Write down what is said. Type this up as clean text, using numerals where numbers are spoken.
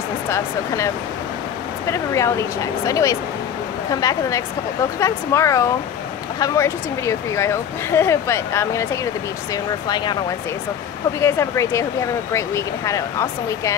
And stuff, so kind of, it's a bit of a reality check. So anyways, come back in the next couple, they'll come back tomorrow. I'll have a more interesting video for you, I hope. But I'm gonna take you to the beach soon. We're flying out on Wednesday, so hope you guys have a great day. Hope you have a great week and had an awesome weekend.